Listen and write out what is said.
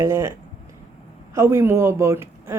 How we move about.